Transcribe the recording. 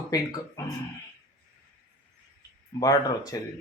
Pink border వచ్చేది.